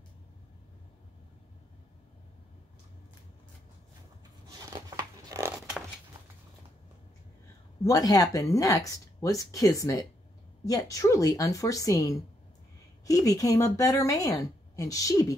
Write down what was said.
What happened next was kismet, yet truly unforeseen. He became a better man, and she became